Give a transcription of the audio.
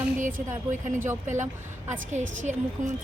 দিয়েছে, তারপর এখানে জব পেলাম। আজকে এসেছি মুখ্যমন্ত্রী।